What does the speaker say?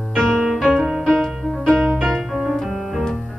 (no speech)